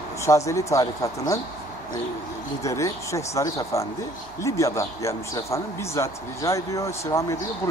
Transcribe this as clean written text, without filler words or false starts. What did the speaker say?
Şazeli tarikatının lideri Şeyh Zarif Efendi Libya'dan gelmiş efendim. Bizzat rica ediyor, istirham ediyor.